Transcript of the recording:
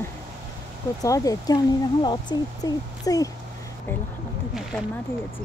Kua txob ces cog li no los txi txi txi. Pem los ob tug niam tais mab thiab yawm txiv.